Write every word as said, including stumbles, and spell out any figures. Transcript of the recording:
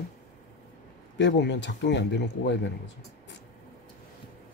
빼보면 작동이 안 되면 꼽아야 되는 거죠.